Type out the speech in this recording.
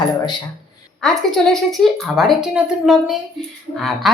ভালোবাসা। আজকে চলে এসেছি আবার একটি নতুন ব্লগ নিয়ে। আর